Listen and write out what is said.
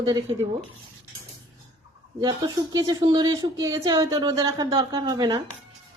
রোদে রেখে দিব। যত শুকিয়েছে সুন্দর হয়ে শুকিয়ে গেছে, হয়তো রোদে রাখার দরকার হবে না।